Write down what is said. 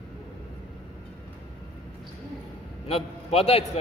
Надо подать.